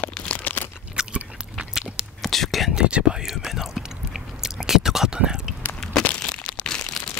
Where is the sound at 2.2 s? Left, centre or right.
Centre.